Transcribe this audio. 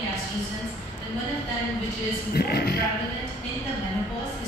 Estrogens, and one of them which is more prevalent in the menopause.